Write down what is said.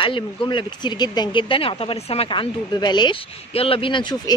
أقل من الجملة بكتير جدا جدا، يعتبر السمك عنده ببلاش. يلا بينا نشوف إيه.